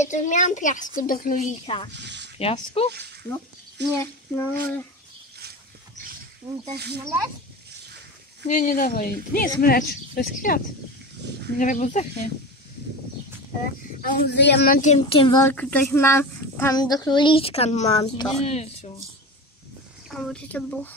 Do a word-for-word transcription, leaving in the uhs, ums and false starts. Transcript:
Ja to miałam piasku do królika. Piasku? No, nie, no. Też mlecz? Nie, nie dawaj. To nie jest mlecz, to jest kwiat. Nie dawaj, bo zdechnie. A może ja mam tym, tym worku coś mam, tam do króliczka mam to. Nie, co. A może to było.